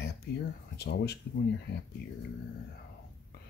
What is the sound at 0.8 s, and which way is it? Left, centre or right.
Speech, left.